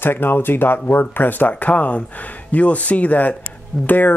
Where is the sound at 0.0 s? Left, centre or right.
Left.